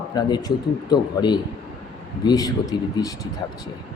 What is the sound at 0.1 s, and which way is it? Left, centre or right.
A man's voice, centre.